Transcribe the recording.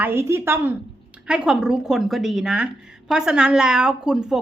ที่ต้องให้ความรู้คนก็ดีนะ เพราะฉะนั้นแล้วคุณโฟ